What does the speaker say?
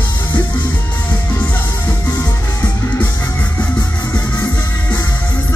(no speech)